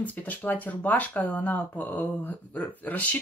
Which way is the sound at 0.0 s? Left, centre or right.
Left.